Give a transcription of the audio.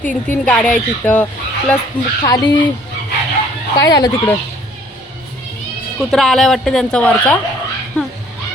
तीन तीन गाड्या आहेत तिथं, प्लस खाली काय झालं तिकडं? कुत्रा आलाय वाटतं त्यांचा वरचा.